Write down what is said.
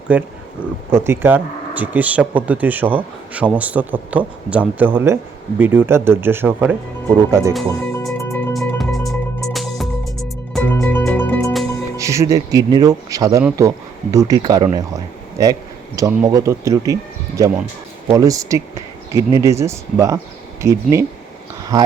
রোগের প্রতিকার, চিকিৎসা পদ্ধতি সহ সমস্ত তথ্য জানতে হলে ভিডিওটা ধৈর্য সহকারে পুরোটা দেখুন। শিশুদের কিডনি রোগ সাধারণত দুটি কারণে হয়। এক, জন্মগত ত্রুটি, যেমন polycystic kidney disease বা কিডনি।